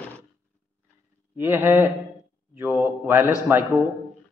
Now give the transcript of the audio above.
ये है जो वायरलेस माइक्रो।